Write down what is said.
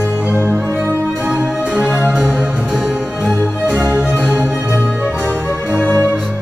(no speech)